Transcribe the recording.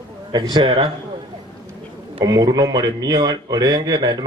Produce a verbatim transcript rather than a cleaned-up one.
Egisera omuru no omoremi orenge naende.